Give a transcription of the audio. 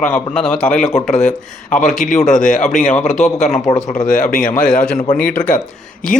அப்படின்னா அந்த மாதிரி தலையில் கொட்டுறது, அப்புறம் கிள்ளி விடுறது அப்படிங்கிற மாதிரி, அப்புறம் தோப்புக்கரணம் போட சொல்கிறது அப்படிங்கிற மாதிரி ஏதாச்சும் ஒன்று பண்ணிக்கிட்டு இருக்க.